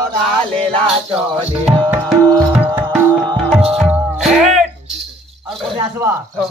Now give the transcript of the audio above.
ଲୀଳା ଚଲିଆ। ଆର୍ କୋଉଠି ଆସବା?